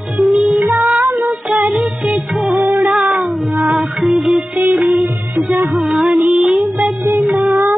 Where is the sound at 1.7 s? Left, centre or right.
Centre.